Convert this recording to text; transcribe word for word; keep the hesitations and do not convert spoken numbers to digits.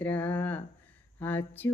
Achu.